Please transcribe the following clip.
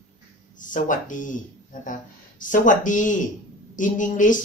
สวัสดีนะคะสวัสดี in English.